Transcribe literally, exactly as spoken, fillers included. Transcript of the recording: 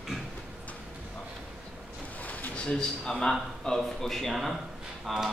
This is a map of Oceania. Um,